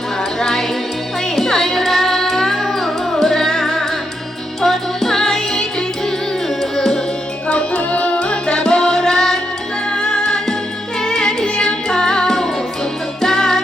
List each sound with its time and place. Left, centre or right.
0.3 s music: centre
7.4 s music: left